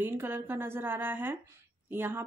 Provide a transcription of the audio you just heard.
Green colour का नजर आ रहा है। यहाँ।